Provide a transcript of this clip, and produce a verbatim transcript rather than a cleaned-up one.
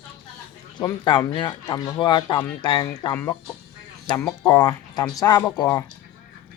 ส้มตำเนี่ยตำถั่วตำแตงตำมะ ตำมะกอตำซ่ามะกอ